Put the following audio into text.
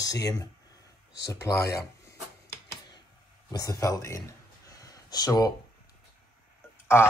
Same supplier with the Feltane. So I